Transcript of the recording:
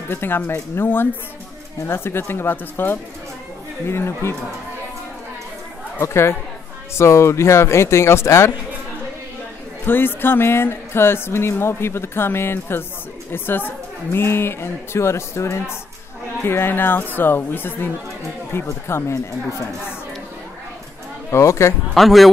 Good thing I met new ones, and that's a good thing about this club, meeting new people. Okay. So do you have anything else to add? Please come in, because we need more people to come in, because it's just me and two other students here right now, so we just need people to come in and be friends. Oh, okay. I'm here.